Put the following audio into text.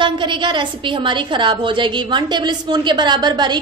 तंग करेगा, रेसिपी हमारी खराब हो जाएगी। 1 टेबल स्पून के बराबर बारीक।